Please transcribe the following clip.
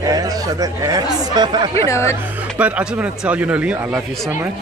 Ass, show that ass. You know it. But I just want to tell you, Noeleen, I love you so much.